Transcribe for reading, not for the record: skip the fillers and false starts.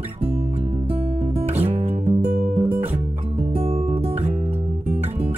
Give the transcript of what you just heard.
(no speech)